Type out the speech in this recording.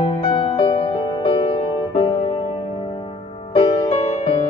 (no speech)